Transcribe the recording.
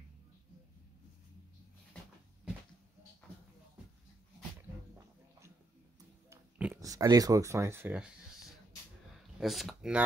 At least works fine. So yes. Let's now.